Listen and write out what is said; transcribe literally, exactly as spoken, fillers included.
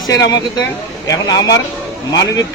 আমাকে তো এখন আমার মানবিক।